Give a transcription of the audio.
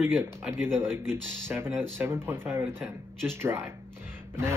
Pretty good. I'd give that a good 7.5 out of 10. Just dry. But now